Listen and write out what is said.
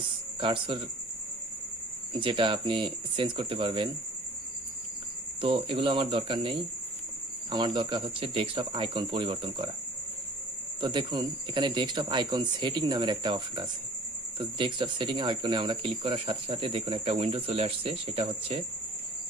Cursor যেটা আপনি change করতে পারবেন। তো এগুলো আমার দরকার নেই, আমার দরকার হচ্ছে ডেস্কটপ আইকন পরিবর্তন করা। তো দেখুন, এখানে desktop icon setting নামের একটা অপশন আছে। তো ডেস্কটপ সেটিং আইকনে আমরা ক্লিক করার সাথে সাথে দেখুন একটা উইন্ডো চলে আসছে, সেটা হচ্ছে।